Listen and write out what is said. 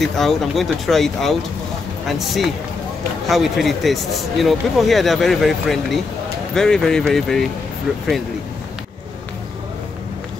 It out. I'm going to try it out and see how it really tastes. You know, people here, they are very, very friendly. Very, very, very, very friendly.